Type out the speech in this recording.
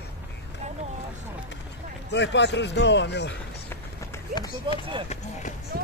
2,49 am eu.